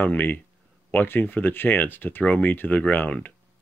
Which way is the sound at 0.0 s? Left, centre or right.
Left.